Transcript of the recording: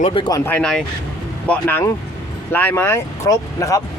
รถไปก่อนภายใน เบาะหนัง ลายไม้ครบนะครับ